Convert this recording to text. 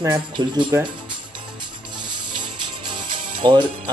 App खुल चुका है और।